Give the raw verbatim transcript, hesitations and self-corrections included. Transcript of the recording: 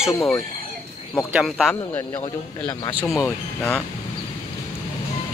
Số mười, một trăm tám mươi nghìn nha cô chú. Đây là mã số mười đó.